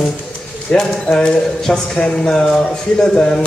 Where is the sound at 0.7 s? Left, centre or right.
Centre.